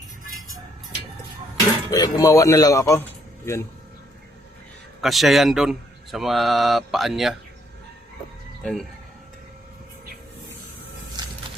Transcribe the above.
Kaya gumawa na lang ako. Yan. Kasya yan doon sa mga paa niya. Yan.